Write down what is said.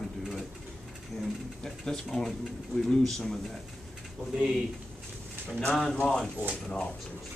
Do it. And that's my only, we lose some of that. Well, for non-law enforcement officers.